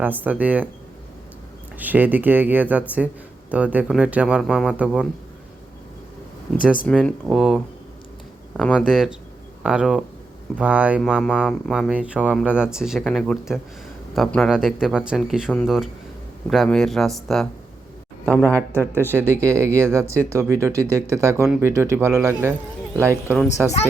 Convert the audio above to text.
রাস্তা দিয়ে সেই দিকে এগিয়ে যাচ্ছি। তো দেখুন, এটি আমার মামাতো বোন জেসমিন ও আমাদের আরও ভাই, মামা, মামি সব আমরা যাচ্ছি সেখানে ঘুরতে। তো আপনারা দেখতে পাচ্ছেন কি সুন্দর গ্রামের রাস্তা। তো আমরা হাঁটতে হাঁটতে সেদিকে এগিয়ে যাচ্ছি। তো ভিডিওটি দেখতে থাকুন, ভিডিওটি ভালো লাগলে লাইক করুন, সাবস্ক্রাইব।